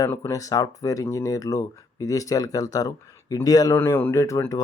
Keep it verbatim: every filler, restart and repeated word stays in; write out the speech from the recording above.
అనుకునే సాఫ్ట్వేర్ ఇంజనీర్లు విదేశాలకు వెళ్తారు. ఇండియాలోనే ఉండేటువంటి.